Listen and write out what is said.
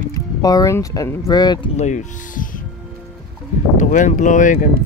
Orange and red leaves. The wind blowing and